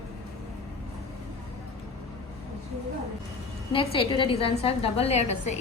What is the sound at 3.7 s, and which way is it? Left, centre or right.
A woman's voice, centre.